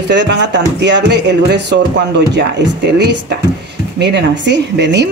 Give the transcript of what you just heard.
Ustedes van a tantearle el gruesor cuando ya esté lista. Miren así, venimos.